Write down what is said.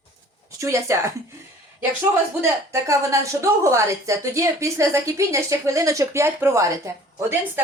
Щуяся. Якщо у вас буде така вона, що довго вариться, тоді після закипіння ще хвилиночок 5 проварите. Один стакан.